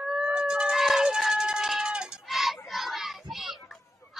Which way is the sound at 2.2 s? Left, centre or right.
Centre.